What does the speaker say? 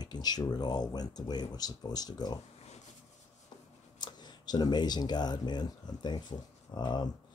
Making sure it all went the way it was supposed to go. It's an amazing God, man. I'm thankful.